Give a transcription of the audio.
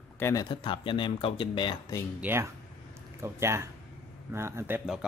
Cây này thích hợp cho anh em câu trên bè, thuyền ghe, câu cha. Đó, anh tép độ câu.